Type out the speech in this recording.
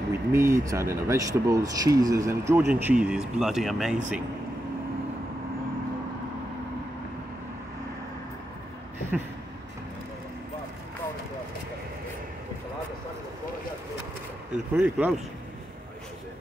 With meat, I don't know, vegetables, cheeses, and Georgian cheese is bloody amazing. It's pretty close.